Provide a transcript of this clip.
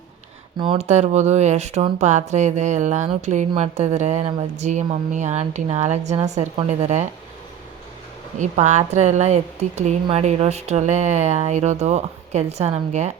ನೋಡ್ತಾ ಇರ್ಬೋದು, ಎಷ್ಟೊಂದು ಪಾತ್ರೆ ಇದೆ, ಎಲ್ಲನೂ ಕ್ಲೀನ್ ಮಾಡ್ತಾಯಿದ್ದಾರೆ. ನಮ್ಮ ಅಜ್ಜಿ, ಮಮ್ಮಿ, ಆಂಟಿ ನಾಲ್ಕು ಜನ ಸೇರ್ಕೊಂಡಿದ್ದಾರೆ. ಈ ಪಾತ್ರೆ ಎಲ್ಲ ಎತ್ತಿ ಕ್ಲೀನ್ ಮಾಡಿ ಇಡೋಷ್ಟರಲ್ಲೇ ಇರೋದು ಕೆಲಸ ನಮಗೆ.